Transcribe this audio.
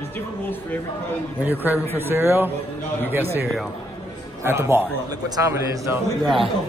When you're craving for cereal, you get cereal at the bar. Look what time it is, though. Yeah.